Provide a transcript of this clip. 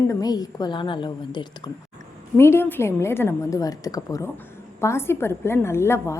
ரெண்டுமே ஈக்குவலான அளவு வந்து எடுத்துக்கணும். மீடியம் ஃப்ளேமில் இதை நம்ம வந்து வறுத்துக்க போகிறோம். பாசிப்பருப்பில் நல்லா